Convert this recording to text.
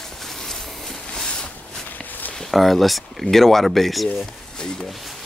All right, let's get a wider base. Yeah, there you go.